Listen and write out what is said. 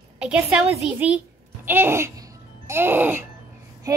I guess that was easy.